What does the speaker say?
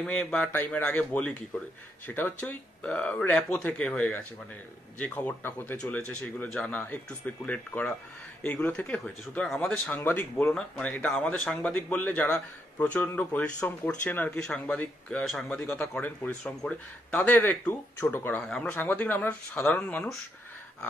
বা টাইমের আগে বলি কি করে, সেটা হচ্ছে ওই র্যাপো থেকে হয়ে গেছে, মানে যে খবরটা হতে চলেছে সেগুলো জানা, একটু স্পেকুলেট করা, এইগুলো থেকে হয়েছে। সুতরাং আমাদের সাংবাদিক বলো না, মানে এটা আমাদের সাংবাদিক বললে যারা প্রচন্ড পরিশ্রম করছেন আর কি, সাংবাদিকতা করেন পরিশ্রম করে, তাদের একটু ছোট করা হয়। আমরা সাংবাদিক না, আমরা সাধারণ মানুষ।